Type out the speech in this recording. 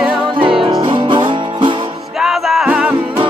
Scars I have.